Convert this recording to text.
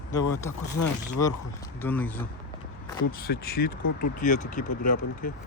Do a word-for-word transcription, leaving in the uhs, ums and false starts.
Давай так, от, знаєш, зверху донизу. Тут все чітко, тут є такі подряпинки.